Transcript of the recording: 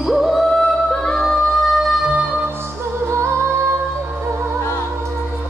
Bukas na lang.